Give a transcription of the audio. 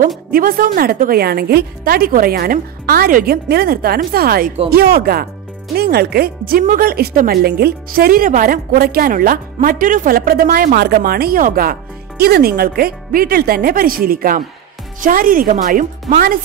ദിവസവും നടത്തുകയാണെങ്കിൽ തടി കുറയാനും ആരോഗ്യം നിലനിർത്താനും സഹായിക്കും. യോഗ. നിങ്ങൾക്ക് ജിമ്മുകൾ ഇഷ്ടമല്ലെങ്കിൽ ശരീരഭാരം കുറയ്ക്കാനുള്ള മറ്റൊരു ഫലപ്രദമായ മാർഗമാണ് യോഗ. ഇത് നിങ്ങൾക്ക് വീട്ടിൽ തന്നെ പരിശീലിക്കാം. ശാരീരികമായും മാനസിക